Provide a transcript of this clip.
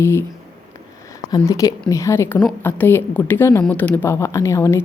అందుకే నిహారికను అత్తయ్య గుడ్డిగా నమ్ముతుంది బావా అని అవని.